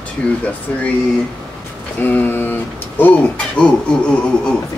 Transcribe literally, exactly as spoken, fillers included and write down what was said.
Two to three. Mm. Ooh, ooh, ooh, ooh, ooh, ooh.